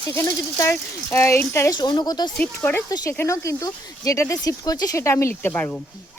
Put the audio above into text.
সেখানেও যদি তার ইন্টারেস্ট অন্য কোথাও শিফট করে, তো সেখানেও কিন্তু যেটাতে শিফট করছে সেটা আমি লিখতে পারবো।